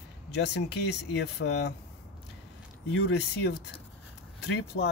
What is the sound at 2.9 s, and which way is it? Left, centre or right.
Speech, left.